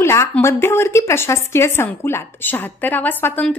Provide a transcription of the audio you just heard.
मध्यवर्ती प्रशासकीय संकुलात 76वा स्वातंत्र्य.